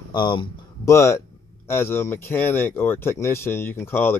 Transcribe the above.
But as a mechanic or a technician, you can call the